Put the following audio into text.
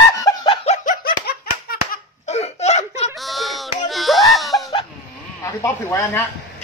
อ่ะพี่ป๊อปถือไว้อันเนี้ย